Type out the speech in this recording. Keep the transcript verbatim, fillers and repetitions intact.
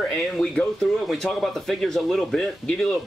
And we go through it and we talk about the figures a little bit, give you a little